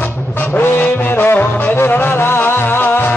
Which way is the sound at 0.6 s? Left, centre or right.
Left.